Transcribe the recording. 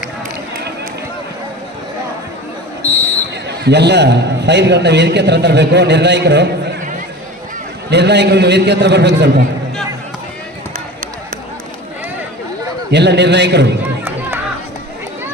ಎಲ್ಲ ಫೈಲ್ಗಳನ್ನ ವೇದಿಕೆ ಹತ್ರ ತರಬೇಕು. ನಿರ್ಣಾಯಕರು ವೇದಿಕೆ ಹತ್ರ ಬರಬೇಕು ಸ್ವಲ್ಪ. ಎಲ್ಲ ನಿರ್ಣಾಯಕರು.